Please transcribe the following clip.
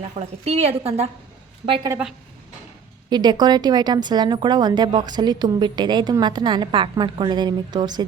ಹಾಕೊಳ್ಳೋಕೆ. TV ಅದು ಕಂದ, ಬಾಯ್ ಕಡೆ ಬಾ. ಈ ಡೆಕೋರೇಟಿವ್ ಐಟಮ್ಸ್ ಎಲ್ಲನೂ ಕೂಡ ಒಂದೇ ಬಾಕ್ಸಲ್ಲಿ ತುಂಬಿಟ್ಟಿದೆ. ಇದನ್ನು ಮಾತ್ರ ನಾನೇ ಪ್ಯಾಕ್ ಮಾಡ್ಕೊಂಡಿದ್ದೆ, ನಿಮಗೆ ತೋರಿಸಿದ್ದೆ.